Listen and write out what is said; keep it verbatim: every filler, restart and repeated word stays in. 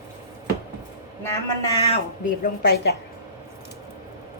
น้ำมะนาวบีบลงไปจ้ะ